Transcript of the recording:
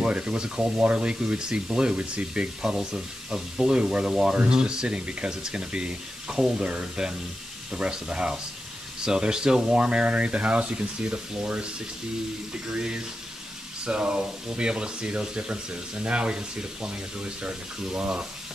If it was a cold water leak, we would see blue. We'd see big puddles of blue where the water is just sitting because it's going to be colder than the rest of the house. So there's still warm air underneath the house. You can see the floor is 60 degrees. So we'll be able to see those differences. And now we can see the plumbing is really starting to cool off.